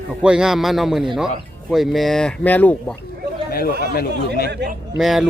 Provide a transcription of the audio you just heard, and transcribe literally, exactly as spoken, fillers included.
เอากล้วยงามมาเนาะมื้อนี้เนาะกล้วยแม่แม่ลูกบ่ แม่ลูกครับแม่ลูกลูกแม่ แม่